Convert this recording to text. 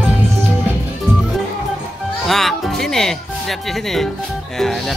Nah, sini, lihat di sini. Ya, lihat.